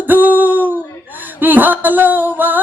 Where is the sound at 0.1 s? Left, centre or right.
Right.